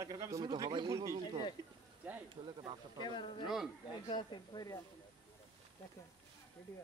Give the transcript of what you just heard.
তুমি তো হবাই এই পর্যন্ত। রোল।